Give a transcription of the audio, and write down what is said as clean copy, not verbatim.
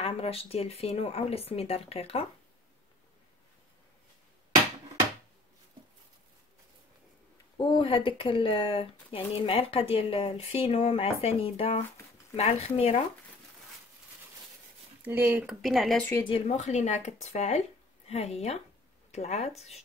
عمراش ديال الفينو اولا السميده رقيقه. وهذيك يعني المعلقة ديال الفينو مع سنيده مع الخميره اللي كبينا عليها شوية ديال الماء وخليناها كتفاعل، ها هي طلعات.